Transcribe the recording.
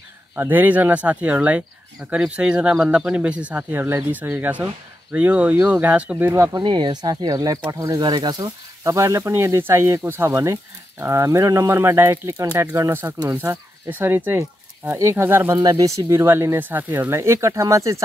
धेरैजना साथीहरूलाई, करिब 100 जनाभन्दा पनि बेसी साथीहरूलाई दिइसकेका छौँ र यो घाँसको बिरुवा पनि साथीहरूलाई पठाउने गरेका छौँ। तपाईहरुलाई पनि यदि चाहिएको छ भने मेरो नम्बरमा डाइरेक्टली कन्ट्याक्ट गर्न सक्नुहुन्छ। यसरी चाहिँ 1000 भन्दा बेसी बिरुवा लिने साथीहरूलाई एक कट्ठामा चाहिँ।